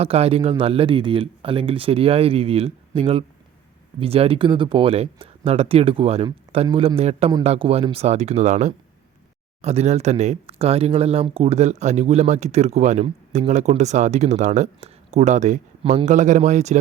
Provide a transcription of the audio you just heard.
കാര്യങ്ങൾ നല്ല രീതിയിൽ അല്ലെങ്കിൽ ശരിയായ രീതിയിൽ നിങ്ങൾ വിചാരിക്കുന്നത് പോലെ നടത്തിയെടുക്കുവാനും തന്മൂലം നേട്ടമുണ്ടാക്കുവാനും സാധിക്കുന്നതാണ്. അതിനാൽ തന്നെ കാര്യങ്ങളെല്ലാം കൂടുതൽ അനുകൂലമാക്കി തീർക്കുവാനും നിങ്ങളെക്കൊണ്ട് സാധിക്കുന്നതാണ്. കൂടാതെ മംഗളകരമായ ചില